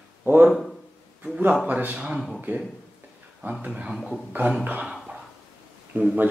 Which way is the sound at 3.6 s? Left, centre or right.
Right.